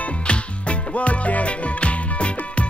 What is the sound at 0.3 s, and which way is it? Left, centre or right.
Music, left.